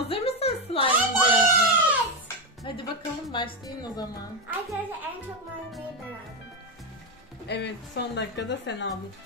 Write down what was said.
Hazır mısın slime'ımızı yapmaya? Evet. Hadi bakalım başlayın o zaman. Arkadaşlar en çok malzemeyi ben aldım. Evet, son dakikada sen aldın.